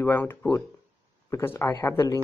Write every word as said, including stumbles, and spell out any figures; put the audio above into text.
Do I want to put, because I have the link.